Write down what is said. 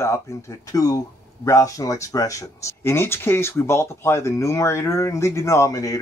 Up into two rational expressions. In each case, we multiply the numerator and the denominator.